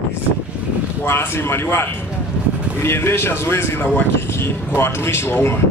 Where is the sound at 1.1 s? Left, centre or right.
Left.